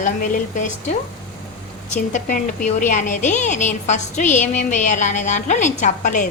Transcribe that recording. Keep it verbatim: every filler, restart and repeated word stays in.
అల్లం వెల్లుల్లి పేస్ట్, చింతపండు ప్యూరీ అనేది నేను ఫస్ట్ ఏమేమి వేయాలనే దాంట్లో నేను చెప్పలేదు.